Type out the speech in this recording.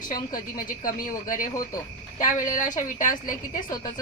Calcium कधी म्हणजे कमी वगैरे होतो, त्यावेळेला अशा विटा असल्या की ते स्वतःचं.